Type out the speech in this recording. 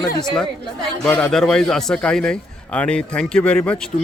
दिसला, but otherwise असं काही नाही. आणि thank you very much. तुम्ही.